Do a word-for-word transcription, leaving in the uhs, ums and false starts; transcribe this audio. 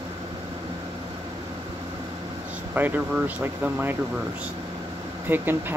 Spider-Verse like the Miterverse. Pick and pack.